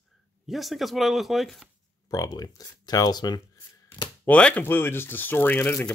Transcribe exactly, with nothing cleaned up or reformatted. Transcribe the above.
You guys think that's what I look like? Probably. Talisman. Well, that completely just disoriented and